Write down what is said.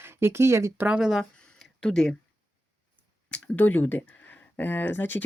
Які я відправила туди, до Люди. Значить,